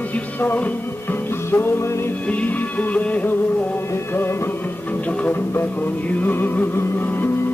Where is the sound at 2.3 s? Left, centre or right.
Left.